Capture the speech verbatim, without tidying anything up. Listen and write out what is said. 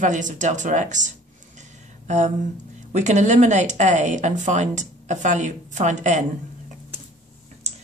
Values of delta x. Um, we can eliminate A and find a value, find n.